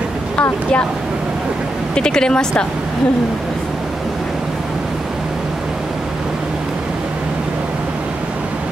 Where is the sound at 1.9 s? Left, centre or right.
Centre.